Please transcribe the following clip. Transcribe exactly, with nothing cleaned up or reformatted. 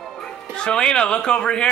Shalina, look over here.